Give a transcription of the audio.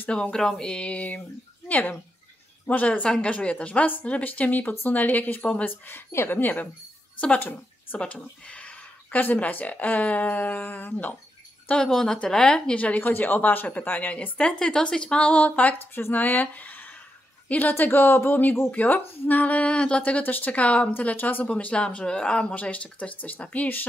Nową grą i nie wiem, może zaangażuję też Was, żebyście mi podsunęli jakiś pomysł. Nie wiem, nie wiem. Zobaczymy, zobaczymy. W każdym razie, no, to by było na tyle, jeżeli chodzi o Wasze pytania. Niestety dosyć mało, fakt, przyznaję. I dlatego było mi głupio, no ale dlatego też czekałam tyle czasu, bo myślałam, że a może jeszcze ktoś coś napisze.